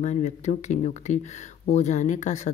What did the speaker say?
व्यक्तियों की नियुक्ति हो जाने का।